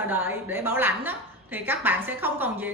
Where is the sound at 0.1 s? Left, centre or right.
Centre.